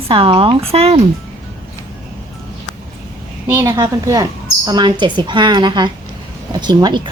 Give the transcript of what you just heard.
สองสาม นี่นะคะเพื่อนๆ ประมาณ 75 นะคะเดี๋ยวขิงวัดอีก